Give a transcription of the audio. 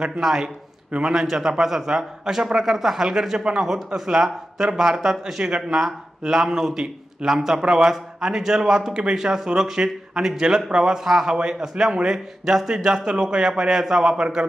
घटना आहे. विमानांच्या तपासाचा अशा प्रकारचा हलगर्जीपणा होत असला तर भारतात अशी घटना लांब नव्हती. लांबचा प्रवास आणि जलवाहतुकीपेक्षा सुरक्षित आणि जलद प्रवास हा हवाई असल्यामुळे जास्तीत जास्त लोक या पर्यायाचा वापर करत.